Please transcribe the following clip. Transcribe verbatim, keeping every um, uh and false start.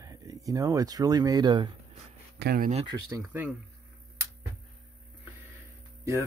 You know, it's really made a kind of an interesting thing. If